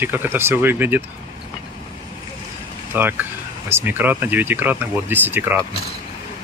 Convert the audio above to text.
И как это все выглядит. Так, восьмикратный, девятикратный, вот десятикратный.